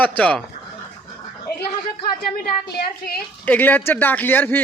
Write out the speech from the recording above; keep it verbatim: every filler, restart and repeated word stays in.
আচ্ছা। এগুলা হাঁসের খাওয়াচ্ছি আমি ডাক লেয়ার ফিট। এগুলো হচ্ছে ডাক লেয়ার।